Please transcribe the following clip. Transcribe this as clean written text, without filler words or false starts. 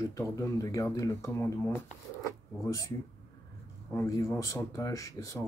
Je t'ordonne de garder le commandement reçu en vivant sans tache et sans.